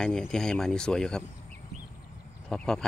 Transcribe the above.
เนี่ยที่ให้มานี่สวยอยู่ครับ เพราะพ่อพัน